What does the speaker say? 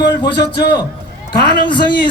보셨죠? 가능성이.